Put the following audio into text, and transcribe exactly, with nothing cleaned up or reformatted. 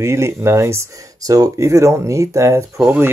Really nice. So if you don't need that, probably.